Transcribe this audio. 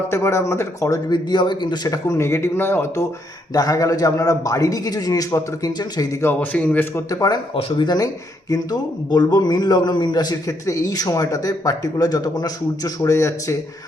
বাড়তে পারে, আপনাদের খরচ বৃদ্ধি হবে, কিন্তু সেটা খুব নেগেটিভ নয়। হয়তো দেখা গেল যে আপনারা বাড়িরই কিছু জিনিসপত্র কিনছেন, সেই দিকে অবশ্যই ইনভেস্ট করতে পারেন, অসুবিধা নেই। কিন্তু বলবো মীন লগ্ন মীন রাশির ক্ষেত্রে এই সময়টাতে পার্টিকুলার যতক্ষণ না সূর্য সরে যাচ্ছে,